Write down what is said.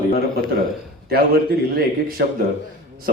पत्र, त्यावरती लिहिलेले एक एक शब्द.